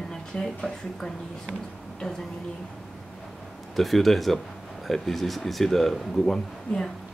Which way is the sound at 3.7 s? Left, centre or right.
Centre.